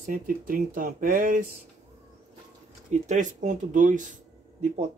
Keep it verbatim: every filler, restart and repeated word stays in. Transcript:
cento e trinta amperes e três ponto dois de potência.